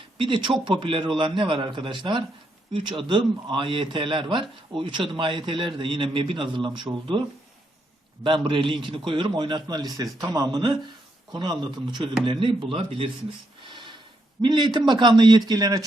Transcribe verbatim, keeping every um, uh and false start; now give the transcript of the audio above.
Bir de çok popüler olan ne var arkadaşlar? üç adım A Y T'ler var. O üç adım A Y T'leri de yine M E B'in hazırlamış olduğu. Ben buraya linkini koyuyorum. Oynatma listesi tamamını, konu anlatımlı çözümlerini bulabilirsiniz. Milli Eğitim Bakanlığı yetkililerine